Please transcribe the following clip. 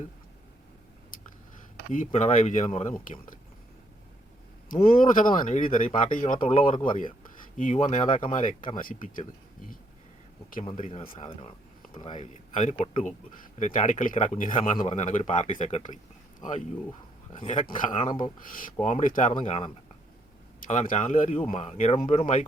ഈ പിണറായി വിജയൻ എന്ന് പറഞ്ഞ മുഖ്യമന്ത്രി 100% എഴുതി തരാം. ഈ പാർട്ടിക്കകത്തുള്ളവർക്കും അറിയാം, ഈ യുവ നേതാക്കന്മാരെയൊക്കെ നശിപ്പിച്ചത് ഈ മുഖ്യമന്ത്രി എന്ന സാധനമാണ് പിണറായി വിജയൻ. അതിന് കൊട്ട് മറ്റേ ചാടിക്കളിക്കട കുഞ്ഞിരാമ എന്ന് പറഞ്ഞ ഒരു പാർട്ടി സെക്രട്ടറി. അയ്യോ, അങ്ങനെ കാണുമ്പോൾ കോമഡി സ്റ്റാറൊന്നും കാണണ്ട. അതാണ് ചാനലുകാർ. യോ അങ്ങനെ മുമ്പ് മൈക്ക്.